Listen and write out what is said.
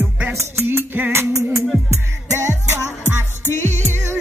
The best he can. That's why I still.